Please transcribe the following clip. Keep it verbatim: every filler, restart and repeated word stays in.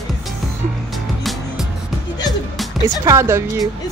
It's proud of you.